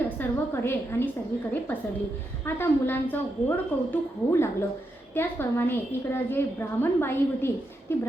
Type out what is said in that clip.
सर्वकडे आणि सर्वीकडे पसरली. आता मुलांचं गोड कौतुक होऊ लागलं. त्याचप्रमाणे इकडं जे ब्राह्मण बाई होती ती.